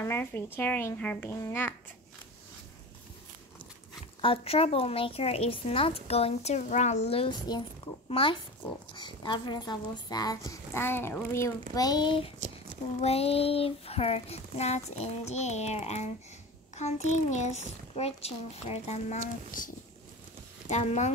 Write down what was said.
Murphy carrying her big net. A troublemaker is not going to run loose in my school, the principal said. Then we wave her net in the air and continue searching for the monkey. The